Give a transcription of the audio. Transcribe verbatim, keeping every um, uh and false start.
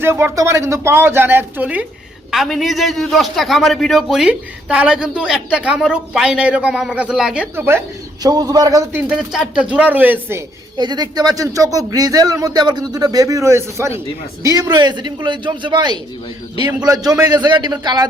যে বর্তমানে কিন্তু পাওয়া যায় না। অ্যাকচুয়ালি আমি নিজেই যদি দশটা খামারে ভিডিও করি, তাহলে কিন্তু একটা খামারও পাই না, এরকম আমার কাছে লাগে। তবে সবুজ বার কাছে তিন থেকে চারটা জোড়া রয়েছে। এই যে দেখতে পাচ্ছেন চকো গ্রিজেলের মধ্যে আবার কিন্তু দুটো বেবি রয়েছে, সরি ডিম আছে। ডিম রয়েছে। ডিমগুলো জমছে ভাই? জি ভাই, ডিমগুলো জমে গেছে গা, ডিমের কালার।